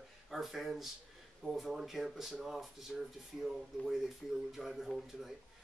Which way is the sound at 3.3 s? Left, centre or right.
Right.